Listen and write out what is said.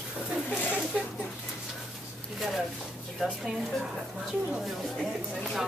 You got a dustpan?